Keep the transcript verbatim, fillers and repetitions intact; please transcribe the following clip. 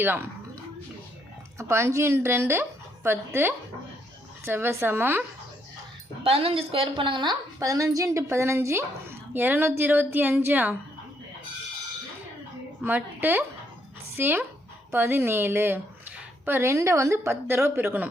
அப்போ அஞ்சு இன்ட்டு ரெண்டு பத்து. சம சமம் பதினஞ்சு ஸ்கொயர் பண்ணாங்கன்னா பதினஞ்சு இன்ட்டு பதினஞ்சு இரநூத்தி இருபத்தி அஞ்சா மட்டு சேம் பதினேழு. இப்போ ரெண்டை வந்து பத்து தடவை பெருக்கணும்.